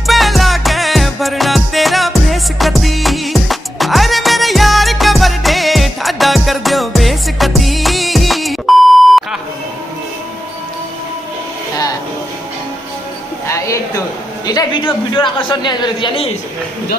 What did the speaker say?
पहला के भरना तेरा फेस कती, अरे मेरे यार का बर्थडे ठाडा कर दियो बेस कती। হ্যাঁ হ্যাঁ, এই তো এটা ভিডিওর আকর্ষণ নিয়ে আসবে, তুই জানিস?